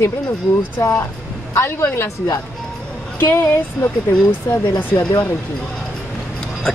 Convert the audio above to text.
Siempre nos gusta algo en la ciudad. ¿Qué es lo que te gusta de la ciudad de Barranquilla?